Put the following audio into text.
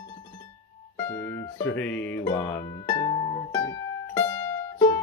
2, 3, 1, 2, 3, 2.